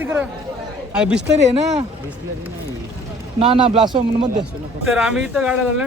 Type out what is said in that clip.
तिकडं. अरे, बिसलेरी आहे ना? ना ना, ब्लासो मध्ये. तर आम्ही इथं गाड्या लावल्या.